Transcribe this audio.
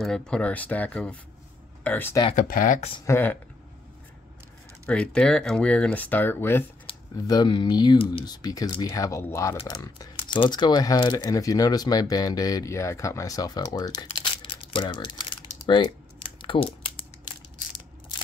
We're going to put our stack of packs right there, and we are going to start with the Mews because we have a lot of them. So let's go ahead, and if you notice my Band-Aid, yeah, I cut myself at work, whatever, right? Cool.